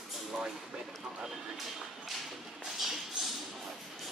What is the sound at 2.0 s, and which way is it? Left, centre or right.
Thump, centre.